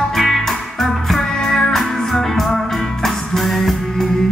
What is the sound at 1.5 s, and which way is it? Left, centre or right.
Music, centre.